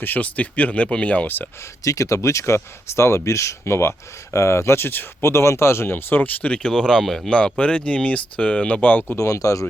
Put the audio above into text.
Що з тих пір не помінялося, тільки табличка стала більш нова. Значить, по довантаженням 44 кг на передній міст, на балку довантажують.